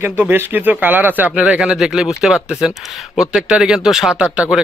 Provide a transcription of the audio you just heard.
কিন্তু বেশ কিছু কালার আছে, আপনারা এখানে দেখলে বুঝতে পারতেছেন। প্রত্যেকটারই কিন্তু 7-8টা করে।